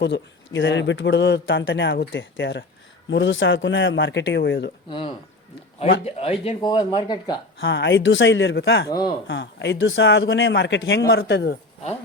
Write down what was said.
ಇದರಲ್ಲಿ ಬಿಟ್ಬಿಡೋದು, ತಾಂತಾನೇ ಆಗುತ್ತೆ ತಯಾರು. 3 ದಿವಸ ಹಾಕುನ ಮಾರ್ಕೆಟಿಗೆ ಒಯ್ಯೋದು. ಹ್ಞೂ, 5 ದಿನಕ್ಕೆ ಹೋಗೋದು ಮಾರ್ಕೆಟ್ಗೆ. ಹಾಂ, 5 ದಿವಸ ಇಲ್ಲಿ ಇರ್ಬೇಕಾ? ಹ್ಞೂ. ಹಾಂ, 5 ದಿವಸ ಆದ್ಗುನೆ ಮಾರ್ಕೆಟ್ ಹೆಂಗೆ ಮಾರುತ್ತೆ ಅದು? ಹಾಂ.